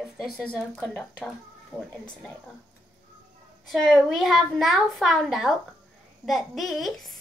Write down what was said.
If this is a conductor or an insulator. So we have now found out that this